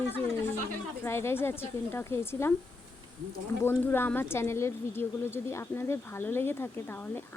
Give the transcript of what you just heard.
Fried rice আর চিকেনটাও খেয়েছিলাম। বন্ধুরা, আমার চ্যানেলের ভিডিওগুলো যদি আপনাদের ভালো লেগে থাকে তাহলে।